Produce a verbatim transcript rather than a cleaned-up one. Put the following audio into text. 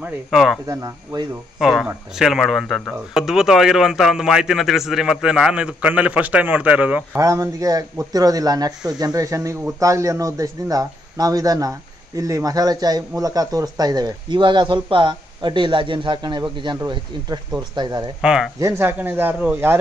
ಮಾಡಿ ಇದನ್ನ ಒಯ್ದು ಸೇಲ್ ಮಾಡ್ತಾರೆ. ಸೇಲ್ ಮಾಡುವಂತದ್ದು. ಅದ್ಭುತವಾಗಿರುವಂತಹ ಒಂದು ಮಾಹಿತಿನ ತಿಳಿಸಿದ್ರಿ. ಮತ್ತೆ ನಾನು ಇದು ಕಣ್ಣಲ್ಲಿ ಫಸ್ಟ್ ಟೈಮ್ ನೋಡ್ತಾ ಇರೋದು. ಬಹಳ ಮಂದಿಗೆ ಗೊತ್ತಿರೋದಿಲ್ಲ, ನೆಕ್ಸ್ಟ್ ಜನರೇಷನ್ನಿಗೆ ಗೊತ್ತಾಗಲಿ ಅನ್ನೋ ಉದ್ದೇಶದಿಂದ ನಾವು ಇದನ್ನು ಇಲ್ಲಿ ಮಸಾಲೆ ಚಾಯ್ ಮೂಲಕ ತೋರಿಸ್ತಾ ಇದ್ದೇವೆ. ಇವಾಗ ಸ್ವಲ್ಪ ಅಡ್ಡಿ ಇಲ್ಲ, ಜೇನು ಸಾಕಣೆ ಬಗ್ಗೆ ಜನರು ಹೆಚ್ಚು ಇಂಟ್ರೆಸ್ಟ್ ತೋರಿಸ್ತಾ ಇದ್ದಾರೆ. ಜೇನು ಸಾಕಣೆದಾರರು ಯಾರೇ.